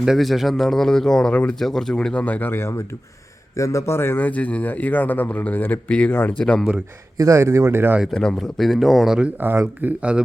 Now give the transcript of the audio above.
ഇതിന്റെ വിശേഷം എന്താണെന്നുള്ളത് നിങ്ങൾക്ക് ഓണറെ വിളിച്ചാൽ കുറച്ചും കൂടി നന്നായിട്ട് അറിയാൻ പറ്റും. ഇതെന്താ പറയുന്നത് വെച്ച് കഴിഞ്ഞാൽ ഈ കാണുന്ന നമ്പർ ഉണ്ടല്ലോ, ഞാനിപ്പോൾ ഈ കാണിച്ച നമ്പർ, ഇതായിരുന്നു ഈ വണ്ടിയുടെ ആദ്യത്തെ നമ്പർ. അപ്പോൾ ഇതിന്റെ ഓണർ ആൾക്ക് അത്